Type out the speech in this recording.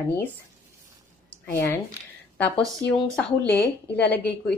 Panis. Ayan. Tapos yung sa huli, ilalagay ko.